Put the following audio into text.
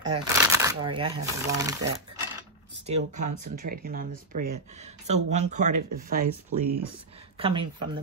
Sorry, I have a long deck. Still concentrating on the spread. So one card of advice, please, coming from the